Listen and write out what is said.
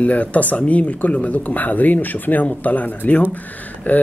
التصاميم الكلهم هذوكم حاضرين وشفناهم وطلعنا عليهم.